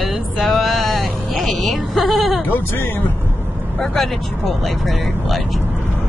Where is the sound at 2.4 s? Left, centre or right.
Left.